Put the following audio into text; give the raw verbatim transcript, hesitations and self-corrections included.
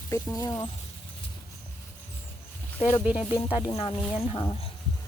Pit niyo. Pero binibenta din namin yan ha.